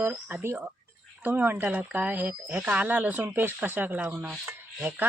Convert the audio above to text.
तर आधी तुम्ही म्हणतालात काय हेका आला लसूण पेस्ट कशाक लावणार? हेका.